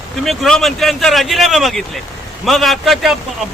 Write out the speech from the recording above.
तुम्ही गृहमंत्र्यांचा राजीनामा मागितले. मग आता त्या